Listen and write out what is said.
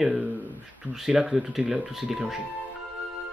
C'est là que tout s'est déclenché.